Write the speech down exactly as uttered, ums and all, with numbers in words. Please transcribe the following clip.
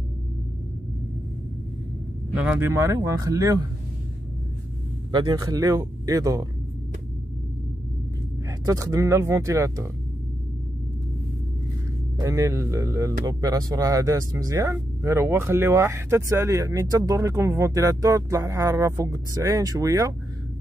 غنديماري وغنخليوه، غادي نخليوه يدور حتى تخدم لنا ال ventilateur. يعني l'opération راه دازت مزيان، غير هو خليوها حتى تسالي، يعني حتى تدور لكم ال ventilateur، طلع الحرارة فوق تسعين شوية.